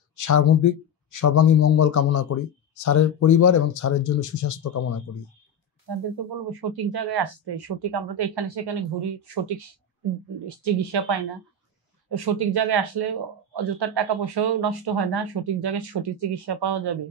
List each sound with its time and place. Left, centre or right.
0.1 s a man's voice: left
5.9 s speech: right